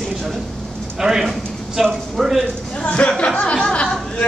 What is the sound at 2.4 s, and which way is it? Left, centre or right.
Speech, left.